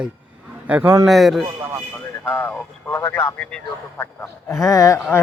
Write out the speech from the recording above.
এখন এর বললাম আপনাদের, হ্যাঁ, অফিস খোলা থাকলে আমি নিজেও তো থাকতাম। হ্যাঁ।